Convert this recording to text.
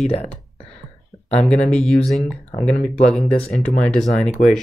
That I'm gonna be plugging this into my design equation.